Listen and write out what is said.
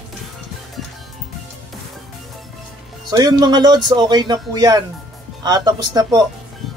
So yun mga lods, okay na po yan. Tapos na po.